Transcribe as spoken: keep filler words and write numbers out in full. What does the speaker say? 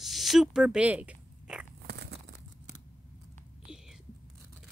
Super big.